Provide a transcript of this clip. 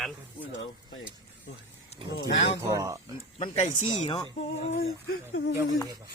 อุ้ยหนาวไป กินไปพอ มันไก่ซี่เนาะ